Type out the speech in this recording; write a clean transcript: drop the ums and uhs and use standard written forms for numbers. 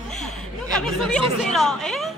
Nunca me subí a un cero, ¿eh?